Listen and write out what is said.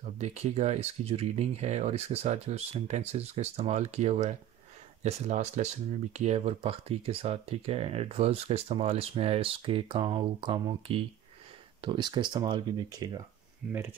तो अब देखिएगा इसकी जो रीडिंग है और इसके साथ जो सेंटेंसेस का इस्तेमाल किया हुआ है, जैसे लास्ट लेसन में भी किया है वर के साथ, ठीक है। एडवर्ब्स का इस्तेमाल इसमें है, इसके, काऊ, कामों की, तो इसका इस्तेमाल भी देखिएगा। मेरे।